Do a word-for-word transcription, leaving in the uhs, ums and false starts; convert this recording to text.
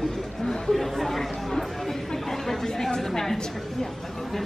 Speak to the manager. Yeah.